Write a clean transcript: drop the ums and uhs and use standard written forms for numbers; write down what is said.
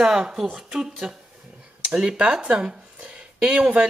Ça pour toutes les pâtes. Et on va